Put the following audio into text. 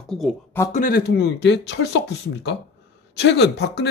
바꾸고 박근혜 대통령에게 철석 붙습니까? 최근 박근혜